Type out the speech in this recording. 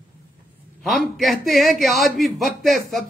हम कहते हैं कि आज भी वक्त है, सब।